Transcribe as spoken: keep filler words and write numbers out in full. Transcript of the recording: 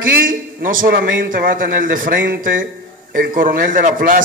Aquí no solamente va a tener de frente el coronel de la plaza.